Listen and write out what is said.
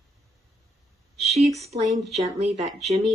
She explained gently that Jimmy